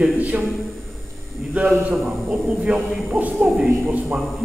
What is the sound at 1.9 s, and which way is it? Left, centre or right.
A man's voice, centre.